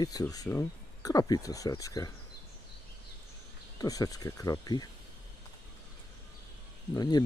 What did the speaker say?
I cóż, no, kropi troszeczkę. Troszeczkę kropi. No nie.